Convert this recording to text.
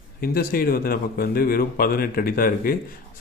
இந்த சைடு வந்து நமக்கு வந்து வெறும் 18 அடி தான் இருக்குது.